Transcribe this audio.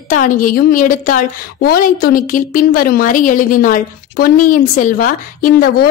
எழுத்தாணியையும் எடுத்தாள். ஓலை துணுக்கில் பின்வருமாறு எழுதினாள். பொன்னியின் செல்வா, இந்த